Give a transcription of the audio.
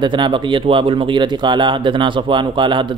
حدثنا بقية وأبو المغيرة قال حدثنا صفوان قال.